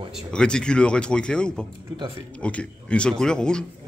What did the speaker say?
Réticule rétro-éclairé ou pas? Tout à fait. Ok. Une seule couleur, rouge?